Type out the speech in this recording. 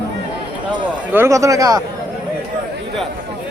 গরু কত টাকা?